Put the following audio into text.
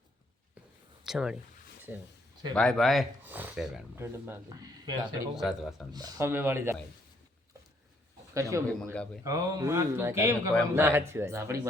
છમાડી. Bye bye સેવન. સાત વાસણ by. અમે વાળી કશો. મંગાભાઈ. હો, માં તું કેમ કરવાનું? ના, સાચી વાત. ઝાપડી.